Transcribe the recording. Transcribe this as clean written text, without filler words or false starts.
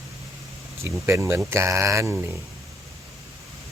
กินเป็นเหมือนกันนี่